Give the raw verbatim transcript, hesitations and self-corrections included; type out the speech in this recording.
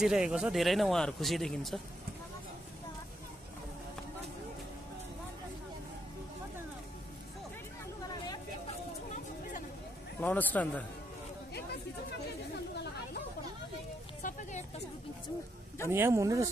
रहेको छ, धेरै नै उहाँहरू खुसी देखिन्छ। लाउनुहोस् न अन्त। अनि यहाँ हुने।